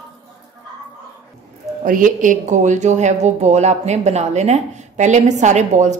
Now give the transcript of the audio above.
और ये एक गोल जो है वो बॉल आपने बना लेना है। पहले मैं सारे बॉल्स।